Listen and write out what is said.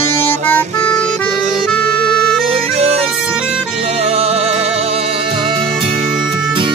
I need your sweet love.